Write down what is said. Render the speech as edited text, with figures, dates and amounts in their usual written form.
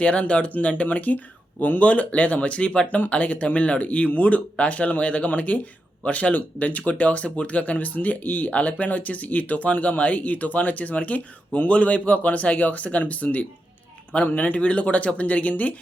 తీరాన్ని దాటుతుందంటే మనకి ఒంగోలు లేదా మచిలీపట్నం అలాగే తమిళనాడు ఈ 3 రాష్ట్రాల మీదుగా మనకి వర్షాలు దంచి కొట్టే అవకాశం పూర్తిగా కనిపిస్తుంది. ఈ అల్పపీడనం వచ్చేసి ఈ తుఫాన్గా మారి ఈ తుఫాన్ వచ్చేసి మనకి ఒంగోలు వైపుగా కొనసాగే అవకాశం కనిపిస్తుంది. మనం నిన్నటి వీడియోలో కూడా చెప్పడం జరిగింది.